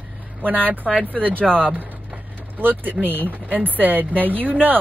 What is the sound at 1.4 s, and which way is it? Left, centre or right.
Speech, left.